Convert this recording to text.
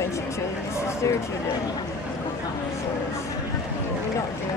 Children, this is their children. So we're not.